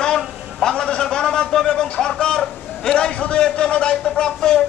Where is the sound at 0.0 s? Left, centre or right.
Centre.